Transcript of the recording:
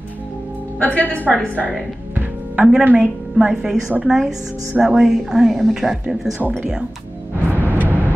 Let's get this party started. I'm gonna make my face look nice so that way I am attractive this whole video.